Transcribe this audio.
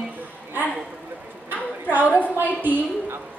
And I am proud of my team.